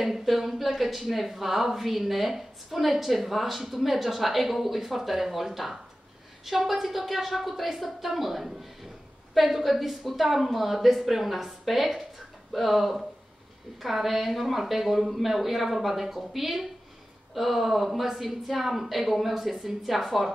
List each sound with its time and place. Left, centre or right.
0.0 s speech: centre